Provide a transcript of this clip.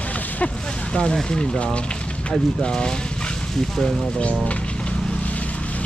Dami kimida. Albiza, different.